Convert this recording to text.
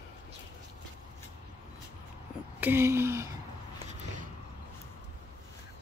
Okay.